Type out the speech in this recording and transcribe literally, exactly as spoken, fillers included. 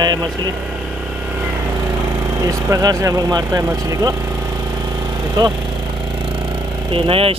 है मछली। इस प्रकार से हम लोग मारता है मछली को। देखो ये नया।